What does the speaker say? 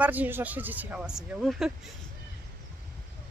Bardziej niż nasze dzieci hałasują.